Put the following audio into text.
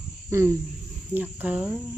Ừ, nhọc cỡ.